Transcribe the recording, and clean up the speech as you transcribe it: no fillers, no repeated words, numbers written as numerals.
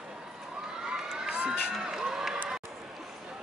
Січня.